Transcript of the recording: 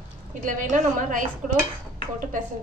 இதில் வேணால் நம்ம ரைஸ் கூட போட்டு பிசைஞ்சு.